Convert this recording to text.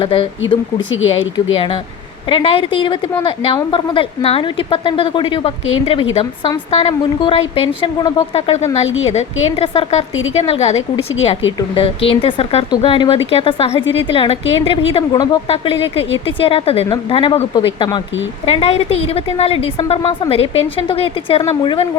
ഇതും കുടിശ്ശികയായിരിക്കുകയാണ്. 2023 നവംബർ മുതൽ 419 കോടി രൂപ കേന്ദ്രവിഹിതം സംസ്ഥാനം മുൻകൂറായി പെൻഷൻ ഗുണഭോക്താക്കൾക്ക് നൽകിയത് കേന്ദ്ര സർക്കാർ തിരികെ നൽകാതെ കുടിശ്ശികയാക്കിയിട്ടുണ്ട്. കേന്ദ്ര സർക്കാർ തുക അനുവദിക്കാത്ത സാഹചര്യത്തിലാണ് കേന്ദ്രവിഹിതം ഗുണഭോക്താക്കളിലേക്ക് എത്തിച്ചേരാത്തതെന്നും ധനവകുപ്പ് വ്യക്തമാക്കി. 2024 ഡിസംബർ മാസം വരെ പെൻഷൻ തുക എത്തിച്ചേർന്ന മുഴുവൻ.